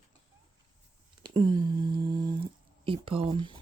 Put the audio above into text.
I po.